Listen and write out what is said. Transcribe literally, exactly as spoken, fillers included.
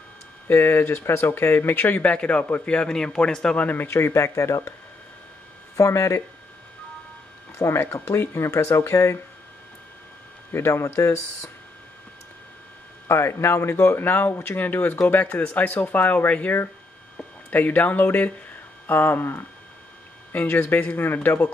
Uh, just press okay. Make sure you back it up. If you have any important stuff on there, make sure you back that up. Format it. Format complete. You're gonna press okay. You're done with this. All right, now when you go, now what you're gonna do is go back to this I S O file right here that you downloaded, um, and you're just basically gonna double